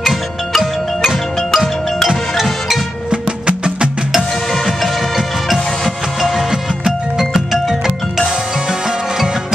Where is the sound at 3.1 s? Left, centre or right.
Right.